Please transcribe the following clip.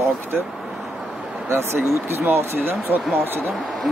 Olib ketib Rossiyaga o'tkazmoqchi edim, sotmoqchi edim.